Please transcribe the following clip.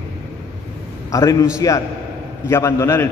A renunciar y abandonar el